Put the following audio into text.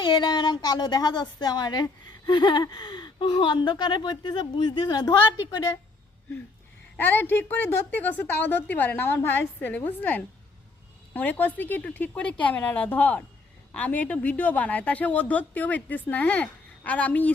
এরম এরম কালো দেখা যাচ্ছে আমারে, অন্ধকারে পড়তেছে, বুঝতেছে না। ধর ঠিক করে, আরে ঠিক করে ধরতে করছে, তাও ধরতে পারে না। আমার ভাইয়ের ছেলে, বুঝলেন? ওরে করছি কি একটু ঠিক করে ক্যামেরাটা ধর, আমি একটু ভিডিও বানাই, তা সে ও ধরতেও পারতিস না। হ্যাঁ, আর আমি।